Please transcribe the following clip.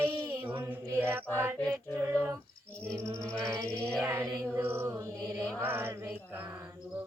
உன் பிறப்பால் பெற்றுள்ளோம். நிம்மதி அடைந்தோம், நிறைவாழ்வை காண்போம்.